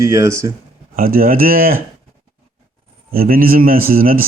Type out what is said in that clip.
Gelsin. Hadi hadi. Ebenizim ben sizin, hadi.